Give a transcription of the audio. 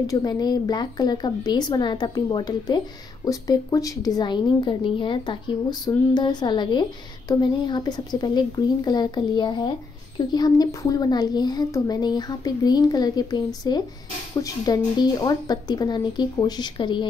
जो मैंने black colour का बेस बनाया था अपनी बॉटल पे, उस पर कुछ डिज़ाइनिंग करनी है ताकि वो सुंदर सा लगे। तो मैंने यहाँ पे सबसे पहले ग्रीन कलर का लिया है, क्योंकि हमने फूल बना लिए हैं तो मैंने यहाँ पे ग्रीन कलर के पेंट से कुछ डंडी और पत्ती बनाने की कोशिश करी है।